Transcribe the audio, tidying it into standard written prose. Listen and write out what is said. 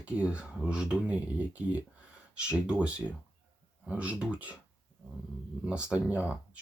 Такі ждуни, які ще й досі ждуть настання.